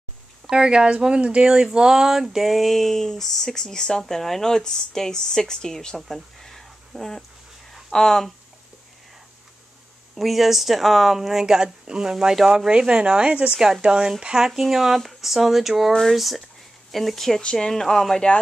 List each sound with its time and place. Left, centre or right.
0.5 s speech: centre
6.0 s a sound: centre
7.9 s speech: centre
10.1 s speech: centre
11.4 s speech: centre
13.5 s speech: centre
15.9 s speech: centre
17.4 s speech: centre
18.1 s speech: left